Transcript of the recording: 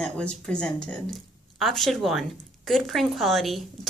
That was presented. Option 1, good print quality,